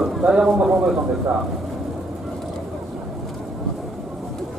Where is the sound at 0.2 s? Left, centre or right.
Centre.